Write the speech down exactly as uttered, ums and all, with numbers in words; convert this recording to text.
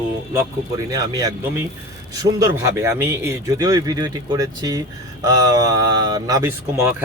লক্ষ্য করিনি। আমি একদমই সুন্দরভাবে আমি যদিও এই ভিডিওটি করেছি নাবিস্কো মহাখালী।